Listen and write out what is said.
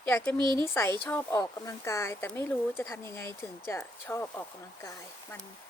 อยากจะมีนิสัยชอบออกกำลังกาย แต่ไม่รู้จะทำยังไงถึงจะชอบออกกำลังกาย มัน